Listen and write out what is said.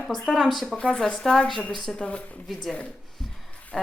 Postaram się pokazać tak, żebyście to widzieli.